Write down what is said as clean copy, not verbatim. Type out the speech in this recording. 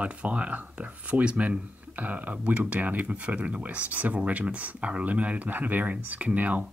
Fire. The Foy's men are whittled down even further in the west. Several regiments are eliminated, and the Hanoverians can now